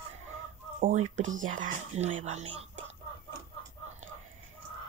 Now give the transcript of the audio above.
Hoy brillará nuevamente.